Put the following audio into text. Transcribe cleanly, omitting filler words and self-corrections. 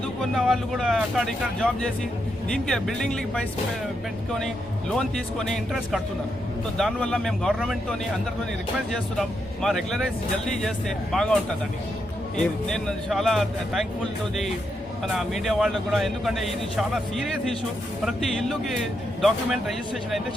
చదువుకున్న వాళ్ళు కూడా అక్కడ ఇక్కడ జాబ్ చేసి దీనికి బిల్డింగ్లకి పైస పెట్టుకొని లోన్ తీసుకొని ఇంట్రెస్ట్ కడుతున్నారు. సో దానివల్ల మేము గవర్నమెంట్తోని అందరితో రిక్వెస్ట్ చేస్తున్నాం, మా రెగ్యులరైజ్ జల్దీ చేస్తే బాగా ఉంటుందని. నేను చాలా thankful to the మన మీడియా వాళ్ళకు కూడా, ఎందుకంటే ఇది చాలా సీరియస్ ఇష్యూ. ప్రతి ఇల్లుకి డాక్యుమెంట్ రిజిస్ట్రేషన్ అయితే.